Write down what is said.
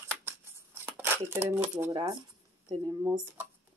¿Qué queremos lograr? Tenemos